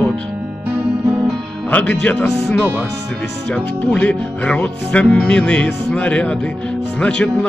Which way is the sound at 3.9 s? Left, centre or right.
Centre.